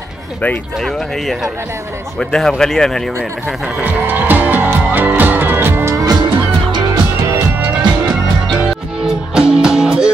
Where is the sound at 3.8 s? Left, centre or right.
Right.